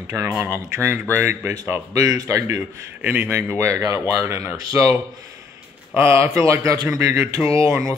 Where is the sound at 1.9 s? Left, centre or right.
Right.